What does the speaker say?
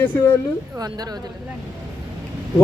చేసేవాళ్ళు? 100 రోజులు.